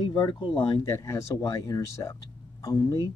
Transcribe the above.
Vertical line that has a y-intercept. Only